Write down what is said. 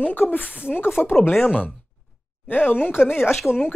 Nunca foi problema. Eu nunca nem, acho que eu nunca